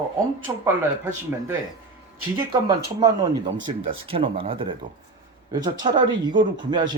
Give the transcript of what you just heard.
엄청 빨라요. 80매인데 기계값만 1,000만 원이 넘습니다. 스캐너만 하더라도. 그래서 차라리 이거를 구매하시.